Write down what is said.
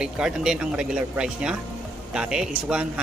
Rate card. And then ang regular price niya dati is 100.